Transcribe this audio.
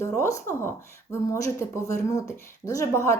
Дорослого ви можете повернути. Дуже багато.